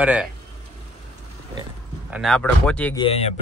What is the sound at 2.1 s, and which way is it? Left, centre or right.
Speech, centre.